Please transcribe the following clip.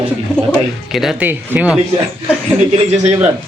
Patay. Kay dati, simo. Kinikilig siya. Kinikilig siya sa'yo, Brad.